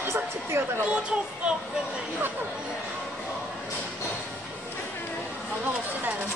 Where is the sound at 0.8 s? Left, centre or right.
Centre.